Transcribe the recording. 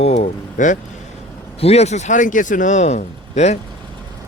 예? VX 사륜가스는, 예?